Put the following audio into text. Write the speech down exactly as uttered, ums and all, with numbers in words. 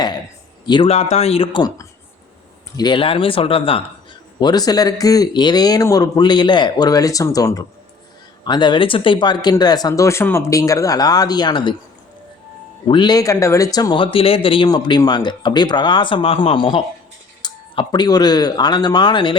இருளாக தான் இருக்கும். இது எல்லாருமே சொல்கிறது தான். ஒரு சிலருக்கு ஏதேனும் ஒரு புள்ளியில் ஒரு வெளிச்சம் தோன்றும். அந்த வெளிச்சத்தை பார்க்கின்ற சந்தோஷம் அப்படிங்கிறது அலாதியானது. உள்ளே கண்ட வெளிச்சம் முகத்திலே தெரியும் அப்படிம்பாங்க. அப்படியே பிரகாசமாகுமா முகம். அப்படி ஒரு ஆனந்தமான நிலை.